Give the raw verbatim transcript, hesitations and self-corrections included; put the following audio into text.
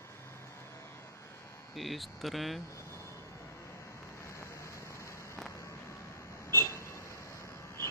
इस तरह।